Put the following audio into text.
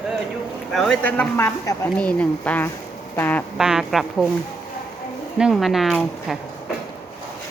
เอาไว้แต่น้ำมันกับ อันนี้หนึ่งปลากระพง นึ่งมะนาวค่ะ